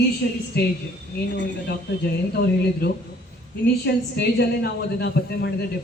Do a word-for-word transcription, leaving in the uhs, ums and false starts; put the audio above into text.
Initially stage ಏನು ಈಗ doctor Jayant ಅವ್ರು ಹೇಳಿದರು, ಇನಿಷಿಯಲ್ ಸ್ಟೇಜಲ್ಲೇ ನಾವು ಅದನ್ನು ಪತ್ತೆ ಮಾಡಿದ್ರೆ.